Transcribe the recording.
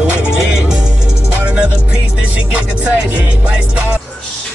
With me, yeah. Bought another piece, this shit get contagious. Lifestyle.